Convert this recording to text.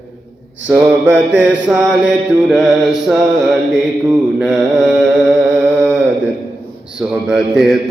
সোহবতে সালে তুরা সালে কুনাদ, সোহবতে।